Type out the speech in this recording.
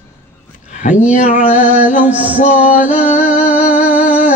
Hayya 'alas shalah.